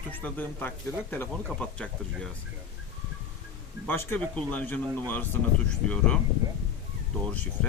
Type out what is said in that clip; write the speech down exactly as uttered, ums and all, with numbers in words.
Tuşladığım takdirde telefonu kapatacaktır cihaz. Başka bir kullanıcının numarasını tuşluyorum. Doğru şifre.